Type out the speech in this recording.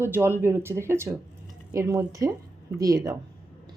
জল বেরোচ্ছে দেখেছো, এর মধ্যে দিয়ে দাও।